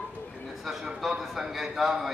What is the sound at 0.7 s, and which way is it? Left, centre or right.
A man's voice, centre.